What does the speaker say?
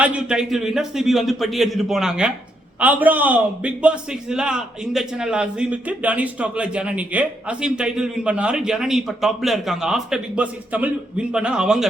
Raju title winner, CP வந்து பெட்டி எடுத்துட்டு போனாங்க. அப்புறம் பிக் பாஸ் 6ல இந்த சேனல் அசீமுக்கு, டனிஸ் டாக்ல ஜனனிக்கு. அசீம் டைட்டில் வின் பண்ணாரு, ஜனனி இப்ப டாப்ல இருக்காங்க. After Bigg Boss 6 Tamil win பண்ண அவங்க.